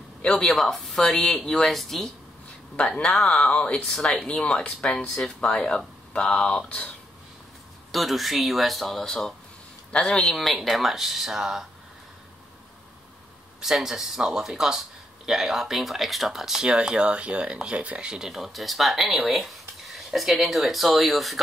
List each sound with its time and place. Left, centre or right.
0.2 s speech: centre
0.6 s speech: centre
3.3 s speech: left
7.9 s speech: centre
13.6 s speech: centre
18.3 s speech: centre